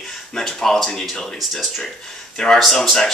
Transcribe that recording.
Metropolitan Utilities District. There are some sections.